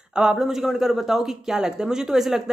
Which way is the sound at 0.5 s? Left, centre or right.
Centre.